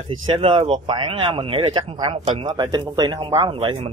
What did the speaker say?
Thì sẽ rơi vào khoảng, mình nghĩ là chắc khoảng một tuần đó, tại trên công ty nó thông báo mình vậy thì mình.